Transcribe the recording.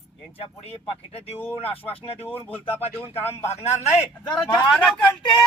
यांच्या पुढे पाकिट देऊन, आश्वासनं देऊन, भुलतापा देऊन काम भागणार नाही. जरा जास्त देऊ का?